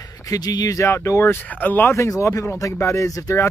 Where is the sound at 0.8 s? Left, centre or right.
Left.